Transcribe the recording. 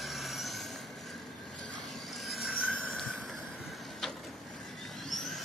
(no speech)